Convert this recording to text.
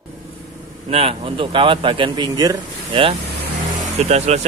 Nah, untuk kawat bagian pinggir ya sudah selesai.